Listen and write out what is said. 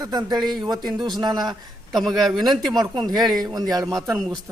ಅಂತೇಳಿ ಇವತ್ತಿನ ದಿವಸ ನಾನು ತಮಗೆ ವಿನಂತಿ ಮಾಡ್ಕೊಂಡು ಹೇಳಿ ಒಂದು ಎರಡು ಮಾತನ್ನು ಮುಗಿಸ್ತೇನೆ.